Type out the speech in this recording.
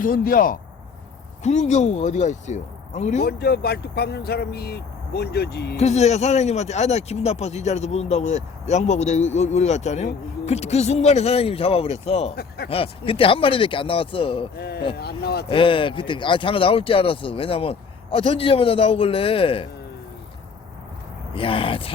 손디야. 그런 경우가 어디가 있어요? 안 그래요? 먼저 말뚝 박는 사람이 먼저지. 그래서 내가 사장님한테 아, 나 기분 나빠서 이 자리에서 못 온다고 양보하고 내가 요리 갔잖아요. 그 순간에 사장님이 잡아버렸어. 아, 그때 한 마리밖에 안 나왔어. 예, 안 나왔어. 예, 그때 아, 장어 나올 줄 알았어. 왜냐면 아, 던지자마자 나오길래. 야.